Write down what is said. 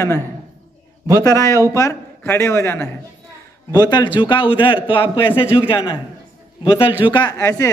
जाना है, बोतल आया ऊपर खड़े हो जाना है, बोतल झुका उधर तो आपको ऐसे झुक जाना है, बोतल झुका ऐसे।